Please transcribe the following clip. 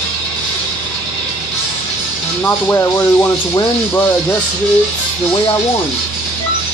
Not the way I really wanted to win, but I guess it's the way I won.